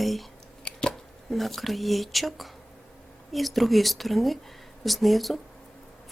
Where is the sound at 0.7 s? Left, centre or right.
Centre.